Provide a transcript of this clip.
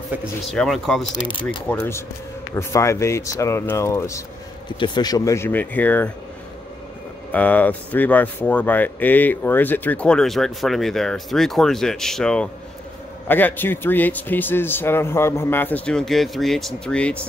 Thick is this here? I want to call this thing 3/4 or 5/8. I don't know. Let's get the official measurement here. 3 by 4 by 8, or is it 3/4 right in front of me there? 3/4 inch. So I got 2 3/8 pieces. I don't know how my math is doing good. 3/8 and 3/8.